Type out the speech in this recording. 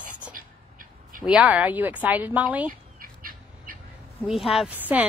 We are. Are you excited, Molly? We have sent.